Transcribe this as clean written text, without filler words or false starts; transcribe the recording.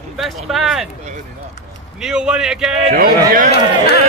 Best fan. Neil won it again.